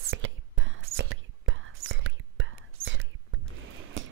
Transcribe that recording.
Sleep, sleep, sleep, sleep.